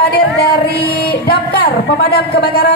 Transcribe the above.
Hadir dari Damkar Pemadam Kebakaran.